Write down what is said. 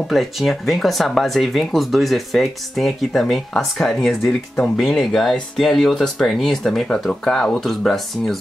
Completinha. Vem com essa base aí, vem com os dois effects. Tem aqui também as carinhas dele que estão bem legais. Tem ali outras perninhas também para trocar, outros bracinhos.